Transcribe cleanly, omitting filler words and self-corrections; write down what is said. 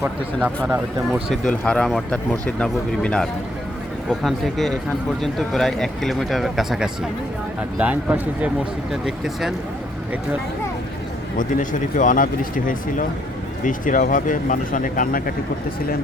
পারতেছেন আপনারা, ওইটা মসজিদুল হারাম অর্থাৎ মসজিদ নববীর মিনার। ওখান থেকে এখান পর্যন্ত প্রায় 1 কিলোমিটারের কাছাকাছি। আর ডাইন পাশে যে মসজিদটা দেখতেছেন, এটা মদিনা শরীফে অনাবৃষ্টি হয়েছিল। বৃষ্টির অভাবে মানুষ অনেক কান্নাকাটি করতেছিলেন।